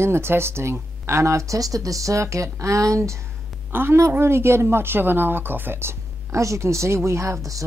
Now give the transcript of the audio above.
In the testing, and I've tested the circuit and I'm not really getting much of an arc off it. As you can see, we have the